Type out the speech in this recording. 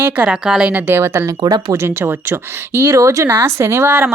అనేక రకాలైన దేవతల్ని కూడా పూజించవచ్చు. ఈ రోజున శనివారం.